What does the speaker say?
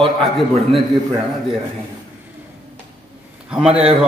और आगे बढ़ने की प्रेरणा दे रहे हैं। हमारे।